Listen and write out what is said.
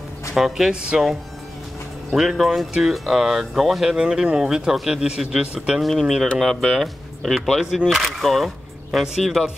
Okay, so we're going to go ahead and remove it. Okay, this is just a 10 millimeter nut there. Replace the ignition coil and see if that